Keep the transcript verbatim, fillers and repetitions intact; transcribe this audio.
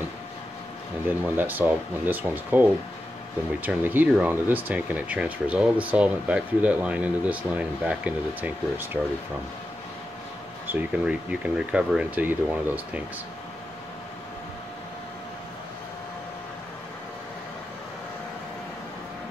And then when that solvent, when this one's cold, then we turn the heater on to this tank and it transfers all the solvent back through that line into this line and back into the tank where it started from. So you can re you can recover into either one of those tanks.